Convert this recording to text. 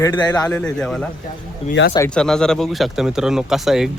भेट द्यायला आलेलो आहे देवाला. तुम्ही या साईडचा नजारा बघू शकता मित्रांनो, कसा आहे. एकदम.